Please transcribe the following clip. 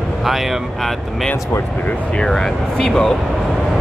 I am at the Mansports booth here at FIBO.